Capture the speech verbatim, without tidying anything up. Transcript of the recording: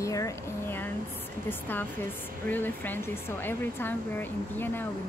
Here, and the staff is really friendly, so every time we're in Vienna we